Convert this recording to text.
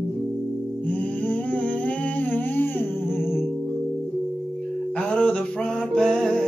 Out of the frying pan.